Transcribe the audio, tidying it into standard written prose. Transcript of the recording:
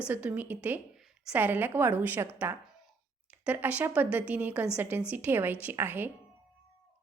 तसं तुम्ही इथे सॅरेलॅक वाढवू शकता. तर अशा पद्धतीने कन्सिस्टन्सी ठेवायची आहे.